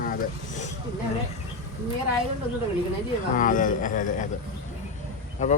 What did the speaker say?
അതെ. പിന്നെ അവരെ ന്യൂ ഇയർ ആയതുകൊണ്ട് ഒന്നുകൂടെ വിളിക്കണം അല്ലേ? ആ, അതെ അതെ അതെ അതെ. അപ്പം.